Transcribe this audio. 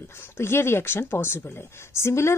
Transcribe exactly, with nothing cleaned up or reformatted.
तो ये reaction possible है। सिमिलर।